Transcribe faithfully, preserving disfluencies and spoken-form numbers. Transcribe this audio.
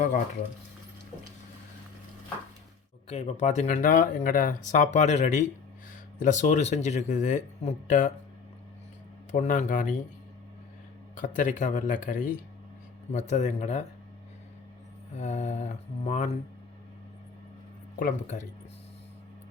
காட்டுறேன். ஓகே, இப்போ பார்த்தீங்கன்னா எங்களோட சாப்பாடு ரெடி. இதில் சோறு செஞ்சுருக்குது, முட்டை, பொன்னாங்கானி, கத்தரிக்காய் வெள்ளைக்கறி, மற்றது எங்களோட மான் குழம்பு கறி.